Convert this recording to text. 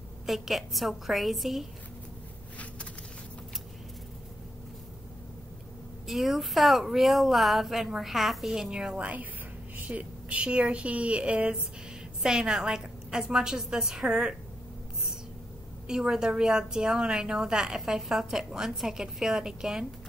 They get so crazy. You felt real love and were happy in your life. She or he is saying that, like, as much as this hurts, you were the real deal, and I know that if I felt it once, I could feel it again.